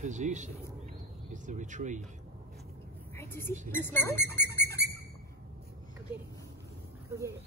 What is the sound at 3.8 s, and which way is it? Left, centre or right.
Speech, centre.